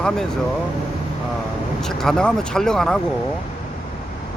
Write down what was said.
하면서 가능하면 촬영 안 하고.